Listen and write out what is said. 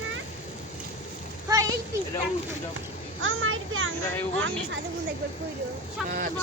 হয় এই পিসটা আমার সাথে মনে একবার কইরো।